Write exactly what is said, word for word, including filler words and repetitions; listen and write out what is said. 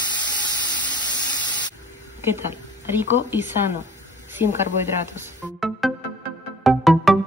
¿Qué tal? Rico y sano, sin carbohidratos.